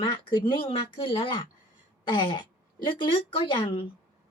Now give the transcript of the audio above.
ะคือนิ่งมากขึ้นแล้วล่ะ แต่ลึกๆก็ยัง